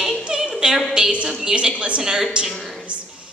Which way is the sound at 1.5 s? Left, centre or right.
Centre.